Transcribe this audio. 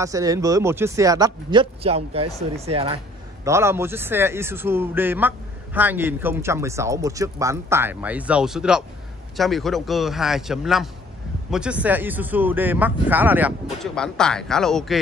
Sẽ đến với một chiếc xe đắt nhất trong cái series xe này. Đó là một chiếc xe Isuzu D-Max 2016, một chiếc bán tải máy dầu số tự động, trang bị khối động cơ 2.5. Một chiếc xe Isuzu D-Max khá là đẹp, một chiếc bán tải khá là ok.